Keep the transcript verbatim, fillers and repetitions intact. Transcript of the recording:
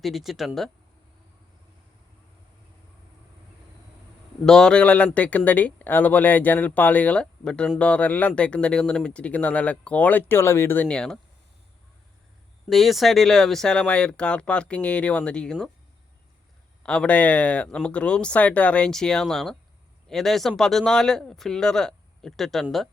തിരിച്ചിട്ടുണ്ട്. ഡോറുകളെല്ലാം തേക്കും തടി, അതുപോലെ ജനൽപ്പാളികൾ, ബെഡ്റൂം ഡോറെല്ലാം തേക്കും തടി കൊണ്ട് നിർമ്മിച്ചിരിക്കുന്ന നല്ല ക്വാളിറ്റി ഉള്ള വീട് തന്നെയാണ്. ഇത് ഈ സൈഡിൽ വിശാലമായ ഒരു car parking area വന്നിരിക്കുന്നു. അവിടെ നമുക്ക് റൂംസായിട്ട് അറേഞ്ച് ചെയ്യാവുന്നതാണ്. ഏകദേശം പതിനാല് പില്ലർ ഇട്ടിട്ടുണ്ട്.